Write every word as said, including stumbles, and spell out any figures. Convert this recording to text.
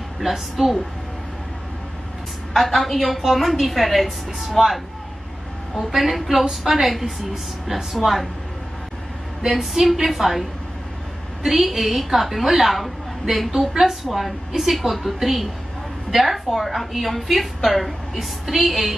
Plus two. At ang iyong common difference is one. Open and close parenthesis plus one. Then simplify. three A, copy mo lang, then two plus one is equal to three. Therefore, ang iyong fifth term is three A.